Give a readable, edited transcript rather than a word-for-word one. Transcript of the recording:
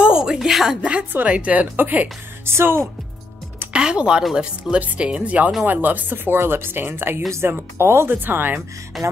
Oh yeah, that's what I did. Okay, so I have a lot of lip stains. Y'all know I love Sephora lip stains. I use them all the time, and I'm